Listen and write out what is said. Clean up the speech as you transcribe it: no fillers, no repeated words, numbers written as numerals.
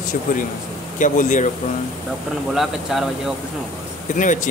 शिवपुरी में से। क्या बोल दिया डॉक्टरों ने? डॉक्टर ने बोला कि 4 बजे ऑपरेशन होगा। कितने बच्चे?